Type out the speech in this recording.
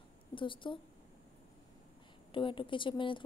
दोस्तों tomato ketchup मैंने।